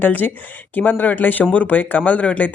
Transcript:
क्विंटलची. किमान दर भेटला 100 रुपये, कमाल दर भेटला.